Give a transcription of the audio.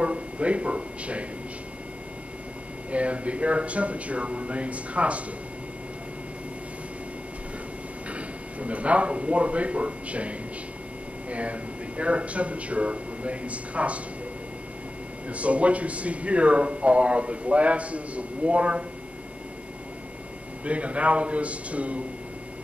Vapor change and the air temperature remains constant. When the amount of water vapor change and the air temperature remains constant. And so what you see here are the glasses of water being analogous to